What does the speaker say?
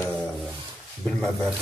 بالماء بارد.